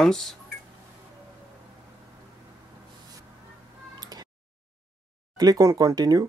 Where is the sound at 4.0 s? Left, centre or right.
Right.